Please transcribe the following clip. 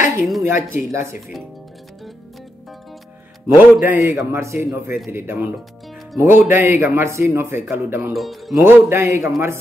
N'u y'a cɛ i la, c'est fini. Mɔgɔw dan ye ka marcher nɔfɛ tile damadɔ, mɔgɔw dan ye ka marcher nɔfɛ kalo damadɔ, mɔgɔw dan ye ka marcher.